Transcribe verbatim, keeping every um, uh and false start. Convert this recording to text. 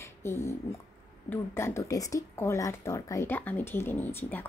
এই দুর্দান্ত টেস্টি কলার তরকারিটা আমি ঢেলে নিয়েছি। দেখো।